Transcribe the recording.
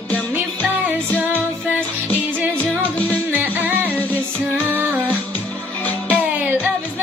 Got me flying so fast. 이제 조금은 나 알겠어. Hey, love is.